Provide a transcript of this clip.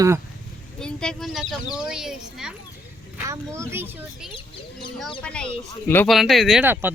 ఇంతకుముందు ఒక మూవీ చూసినాం. ఆ మూవీ షూటింగ్ లోపల చేసి. లోపలంటే ఇదేడా?